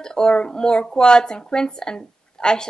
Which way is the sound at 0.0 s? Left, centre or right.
Centre.